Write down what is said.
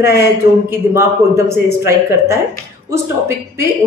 रहा है, जो उनकी दिमाग को एकदम से स्ट्राइक करता है, उस टॉपिक पे।